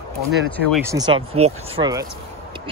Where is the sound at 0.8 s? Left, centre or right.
Centre.